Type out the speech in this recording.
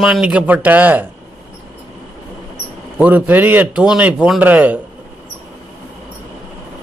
நிர்மாணிக்கப்பட்ட ஒரு பெரிய தூணை போன்ற.